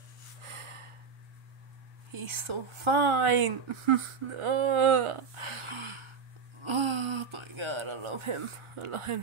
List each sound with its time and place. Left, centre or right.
0.4 s gasp: right
2.1 s speech: right
6.6 s a sound: right